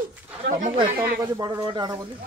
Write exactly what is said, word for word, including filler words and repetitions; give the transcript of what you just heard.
ତମକୁ ଏତେବେଳୁ କହୁଛି ବଡ଼ ଡବାଟେ ଆଣ ବୋଲି।